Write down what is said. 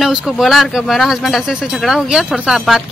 उसको बोला मेरा हस्बैंड ऐसे ऐसे झगड़ा हो गया, थोड़ा सा आप बात।